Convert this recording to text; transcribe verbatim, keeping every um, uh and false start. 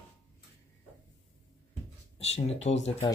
Şimdi toz deterjan.